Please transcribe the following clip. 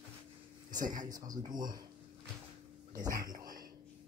This ain't how you're supposed to do them, but this how I'm doing them.